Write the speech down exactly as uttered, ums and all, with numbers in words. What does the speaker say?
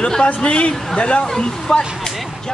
Lepas ni dalam empat.